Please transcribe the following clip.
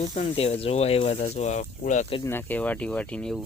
હતું ને તે જોવા આવ્યા હતા. જો આ પૂળા કરી નાખે વાટી વાટીને એવું.